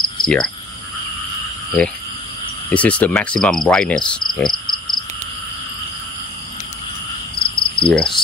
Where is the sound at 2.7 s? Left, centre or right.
Centre.